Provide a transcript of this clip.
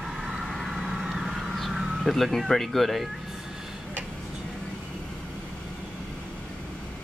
It's looking pretty good, eh?